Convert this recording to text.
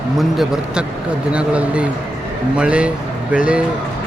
ಮುಂದೆ ಬರ್ತಕ್ಕ ದಿನಗಳಲ್ಲಿ ಮಳೆ ಬೆಳೆ.